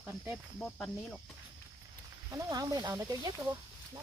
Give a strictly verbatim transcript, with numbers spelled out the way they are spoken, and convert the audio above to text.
กันแต่บ่ปันนี้หรอก อันนั้นล้างไม่เห็นเอานะเจ้าเย็บเลยบ่